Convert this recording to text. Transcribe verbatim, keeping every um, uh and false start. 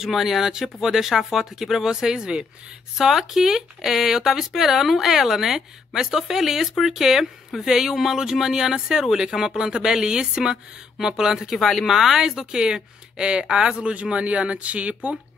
Lueddemanniana tipo, vou deixar a foto aqui pra vocês verem. Só que é, eu tava esperando ela, né? Mas tô feliz porque veio uma Lueddemanniana cerúlea, que é uma planta belíssima, uma planta que vale mais do que é, as Lueddemanniana tipo.